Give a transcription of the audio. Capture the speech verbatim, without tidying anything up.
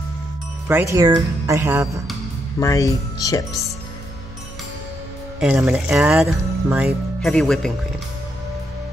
Right here, I have my chips, and I'm gonna add my heavy whipping cream.